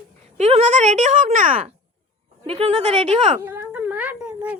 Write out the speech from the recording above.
বিক্রম দাদা রেডি হোক না, বিক্রম দাদা রেডি হোক।